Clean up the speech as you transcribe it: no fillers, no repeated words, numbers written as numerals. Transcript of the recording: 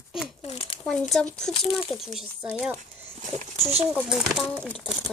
완전 푸짐하게 주셨어요. 주신 거 몽땅 이렇게 다.